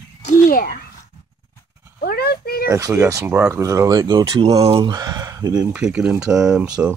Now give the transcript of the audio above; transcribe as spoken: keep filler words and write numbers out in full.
Yeah. Actually got some broccoli that I let go too long. They didn't pick it in time, so.